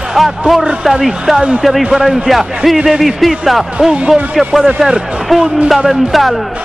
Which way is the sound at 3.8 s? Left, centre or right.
Centre.